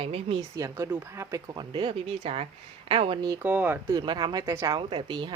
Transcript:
ไม่มีเสียงก็ดูภาพไปก่อนเด้อพี่ๆจ๋าอ้าววันนี้ก็ตื่นมาทำให้แต่เช้าตั้งแต่ตี